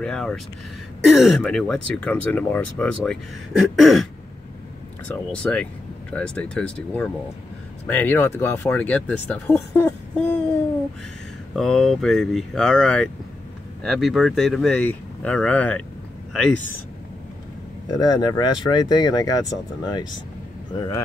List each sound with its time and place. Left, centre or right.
0.0 s speech: centre
11.5 s speech: centre
17.9 s speech: centre